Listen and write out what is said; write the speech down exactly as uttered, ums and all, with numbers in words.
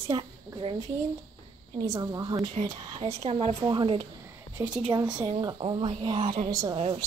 Got Grimfiend, and he's level one hundred. I just got him out of four hundred fifty gem thing. Oh my god, I so I was.